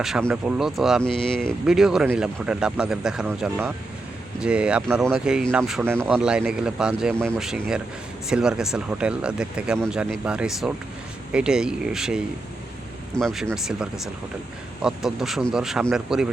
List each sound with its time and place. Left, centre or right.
0.0 s speech: centre